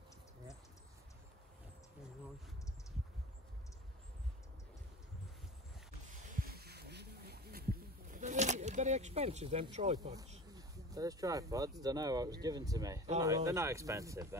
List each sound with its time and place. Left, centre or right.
6.5 s sheep: right
10.5 s a sound: centre
11.8 s speech: centre